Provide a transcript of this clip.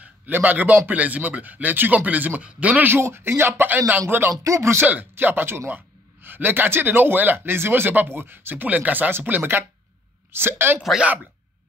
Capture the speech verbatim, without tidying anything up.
Les Maghrébins ont pris les immeubles, les Turcs ont pris les immeubles. De nos jours, il n'y a pas un endroit dans tout Bruxelles qui appartient aux Noirs. Les quartiers de Norway, là, les immeubles, c'est pas pour eux, c'est pour les Nkassa, c'est pour les Mekat. C'est incroyable.